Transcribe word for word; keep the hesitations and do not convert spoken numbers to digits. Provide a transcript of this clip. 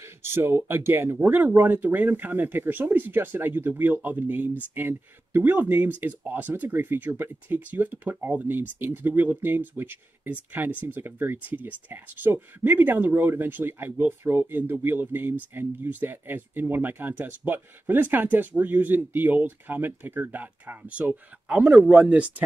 So again, we're gonna run it, the random comment picker. Somebody suggested I do the Wheel of Names, and the Wheel of Names is awesome. It's a great feature, but it takes, you have to put all the names into the Wheel of Names, which is kind of seems like a very tedious task. So maybe down the road, eventually I will throw in the Wheel of Names and use that as in one of my contests. But for this contest, we're using the old comment picker dot com. So I'm gonna run this